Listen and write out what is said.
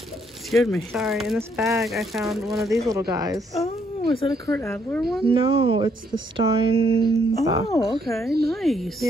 Scared me. Sorry, in this bag I found one of these little guys. Oh, is that a Kurt Adler one? No, it's the Steinbach. Oh, okay, nice.